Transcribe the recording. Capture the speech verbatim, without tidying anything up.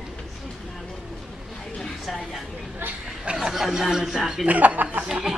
Ay, sayang. Mas matanda lang sa akin ng konti si.